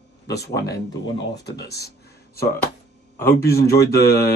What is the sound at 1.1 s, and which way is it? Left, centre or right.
Speech, left.